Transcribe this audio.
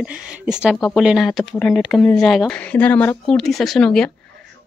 इस टाइप का आपको लेना है तो 400 का मिल जाएगा। इधर हमारा कुर्ती सेक्शन हो गया।